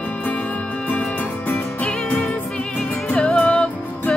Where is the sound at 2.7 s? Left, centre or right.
Left.